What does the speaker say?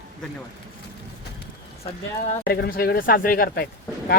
धन्यवाद. सध्या कार्यक्रम सगळीकडे साजरे करतायत.